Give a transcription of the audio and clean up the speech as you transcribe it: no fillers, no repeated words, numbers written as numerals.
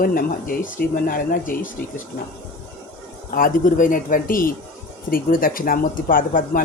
నమః. జై శ్రీమన్నారాయణ, జై శ్రీకృష్ణ. ఆది గురువైనటువంటి శ్రీ గురు దక్షిణామూర్తి పాదపద్మాలు.